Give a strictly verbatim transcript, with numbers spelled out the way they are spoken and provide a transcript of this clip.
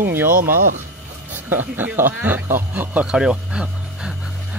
เยอะมาก เยอะมาก 가려.